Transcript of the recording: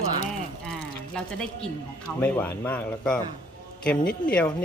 แรกเราจะได้กลิ่นของเขา ไม่หวานมากแล้วก็ ค่ะ เค็มนิดเดียว